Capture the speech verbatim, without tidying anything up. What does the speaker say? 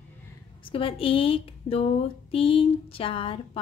उसके बाद एक दो तीन चार पाँच।